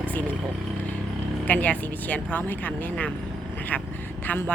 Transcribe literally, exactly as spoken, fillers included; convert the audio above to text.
สี่หนึ่งหก กัญญาศรีวิเชียรพร้อมให้คำแนะนำนะครับทำ